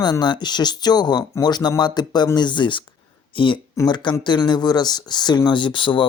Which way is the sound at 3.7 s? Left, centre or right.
Left.